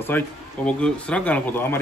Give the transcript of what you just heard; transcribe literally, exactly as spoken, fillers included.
さい。僕、スラッガーのことあまり。